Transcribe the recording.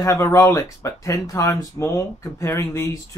Have a Rolex, but 10 times more comparing these two.